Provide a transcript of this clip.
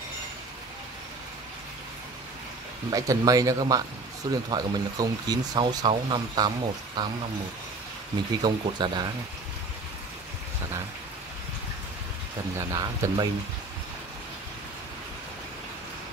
Bãi Trần Mây nha các bạn. Số điện thoại của mình là 0966581851. Mình thi công cột giả đá nha. Giả đá. Trần giả đá, Trần Mây nha.